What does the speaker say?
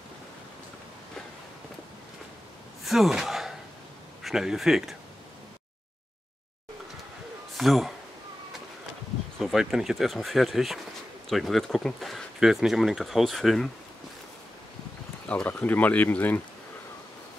So, schnell gefegt. So, soweit bin ich jetzt erstmal fertig. So, ich muss jetzt gucken. Ich will jetzt nicht unbedingt das Haus filmen, aber da könnt ihr mal eben sehen.